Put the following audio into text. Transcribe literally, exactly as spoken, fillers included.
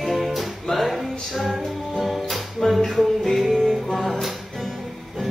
ไม่มีฉัน มันคงดีกว่า